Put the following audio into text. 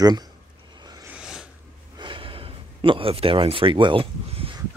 Not of their own free will.